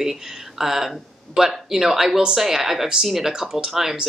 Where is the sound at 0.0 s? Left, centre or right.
Centre.